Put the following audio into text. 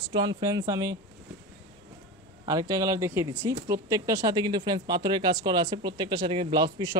One friends, আমি আরেকটা colour দেখিয়ে দিচ্ছি। প্রত্যেকটার সাথে কিন্তু ফ্রেন্ডস পাথরের কাজ করা আছে, প্রত্যেকটার সাথে কিন্তু ব্লাউজ পিস।